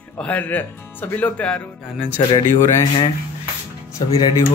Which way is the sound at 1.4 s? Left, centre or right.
Left.